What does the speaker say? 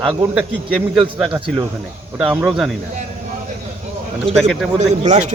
আগুনটা কি কেমিক্যালস রাখা ছিল ওখানে, ওটা আমরাও জানি না। মানে প্যাকেটের মধ্যে কি ব্লাস্ট।